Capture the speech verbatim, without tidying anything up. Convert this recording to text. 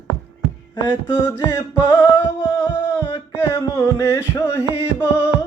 এত যে পাওয়া কেমনে সহিব।